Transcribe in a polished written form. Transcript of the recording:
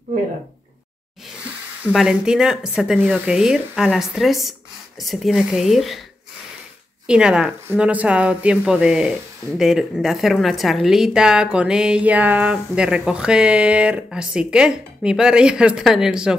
Mira. Valentina se ha tenido que ir, a las 3 se tiene que ir. Y nada, no nos ha dado tiempo de hacer una charlita con ella, de recoger, así que mi padre ya está en el sofá.